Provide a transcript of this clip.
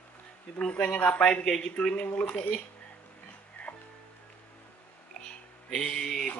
Itu mukanya ngapain kayak gitu ini mulutnya ih. Ih.